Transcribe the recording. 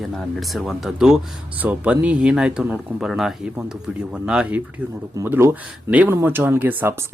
ನಡೆಸಿರುವಂತದ್ದು. So ಬನ್ನಿ, ಏನಾಯ್ತು ನೋಡ್ಕೊಂಡ್ ಬರೋಣ ಈ ಒಂದು ವಿಡಿಯೋವನ್ನ. ಈ ವಿಡಿಯೋ ನೋಡೋಕೆ ಮೊದಲು ನೀವು ನಮ್ಮ ಚಾನಲ್ಗೆ ಸಬ್ಸ್ಕ್ರೈಬ್.